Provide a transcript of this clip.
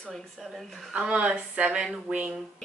Wing 7. I'm a 7 wing.